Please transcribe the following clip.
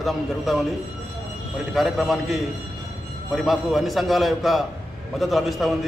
జరుగుతూ ఉంది. మరి ఈ కార్యక్రమానికి మరి మాకు అన్ని సంఘాల యొక్క మద్దతు లభిస్తూ ఉంది.